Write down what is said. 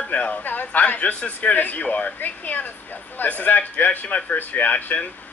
No. No, it's fine. I'm just as scared as you are. Great piano skills. Love it. This is actually, you're actually my first reaction.